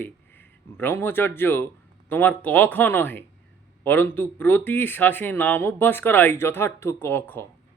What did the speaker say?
ব্রহ্মচর্য তোমার ক খ নহে, পরন্তু প্রতি শ্বাসে নাম অভ্যাস করাই যথার্থ ক খ।